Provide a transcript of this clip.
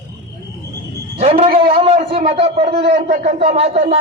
ಜನರಿಗೆ ಯಾಮಾರಿಸಿ ಮತ ಪಡೆದಿದೆ ಅಂತಕ್ಕಂಥ ಮಾತನ್ನ.